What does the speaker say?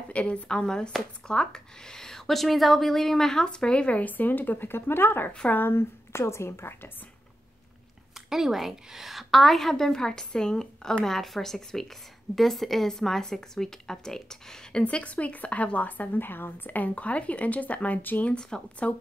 It is almost 6 o'clock, which means I will be leaving my house very, very soon to go pick up my daughter from drill team practice. Anyway, I have been practicing OMAD for 6 weeks. This is my 6-week update. In 6 weeks, I have lost 7 pounds and quite a few inches that my jeans felt so